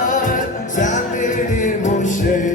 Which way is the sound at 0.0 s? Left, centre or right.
Left.